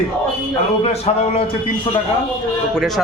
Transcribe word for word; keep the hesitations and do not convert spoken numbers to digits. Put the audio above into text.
আর উপরে সাদাগুলো হচ্ছে তিনশো টাকা। উপরে।